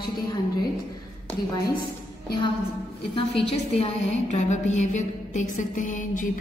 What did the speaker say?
100 device. यहाँ इतना features दिया है, ड्राइवर बिहेवियर देख सकते हैं,